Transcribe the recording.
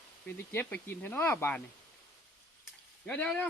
เป็นที่เก็บไปกินแท้เนาะบาดนี่ เดี๋ยวเดี๋ยวเดี๋ยว